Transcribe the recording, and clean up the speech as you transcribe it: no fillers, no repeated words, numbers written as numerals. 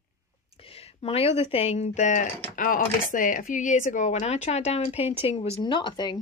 My other thing that obviously a few years ago when I tried diamond painting was not a thing.